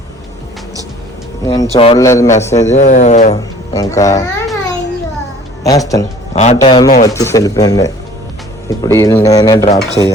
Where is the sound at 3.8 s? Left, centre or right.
Centre.